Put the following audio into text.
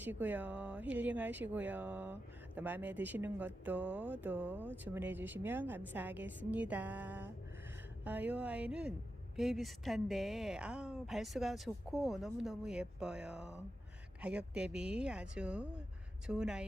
하시고요. 힐링하시고요. 또 마음에 드시는 것도 또 주문해 주시면 감사하겠습니다. 이 아이는 베이비스타인데 발수가 좋고 너무너무 예뻐요. 가격 대비 아주 좋은 아이.